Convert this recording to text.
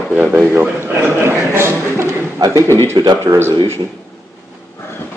Yeah, there you go. I think you need to adopt a resolution.